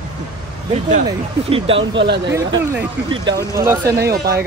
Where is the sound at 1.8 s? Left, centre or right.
Right.